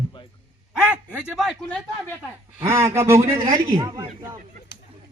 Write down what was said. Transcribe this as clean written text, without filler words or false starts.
हे जे बायको नाही ताब्यात आहे. हा का बघून घाल की.